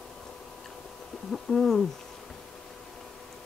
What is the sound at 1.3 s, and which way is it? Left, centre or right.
Speech, centre.